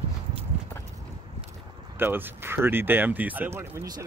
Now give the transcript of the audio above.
That was pretty damn decent. When you said